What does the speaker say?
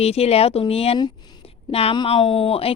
ปีที่แล้วตรงนี้ น้ำเอาไอ้